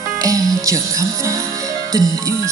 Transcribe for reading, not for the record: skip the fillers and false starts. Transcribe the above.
Em chợt khám phá tình yêu.